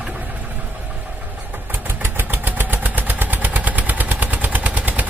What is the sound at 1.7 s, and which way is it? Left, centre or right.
Vehicle, right.